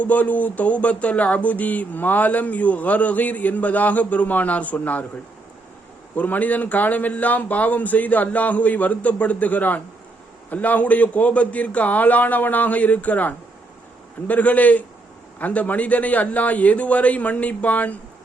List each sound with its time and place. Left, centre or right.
0.0 s speech: left
6.1 s speech: left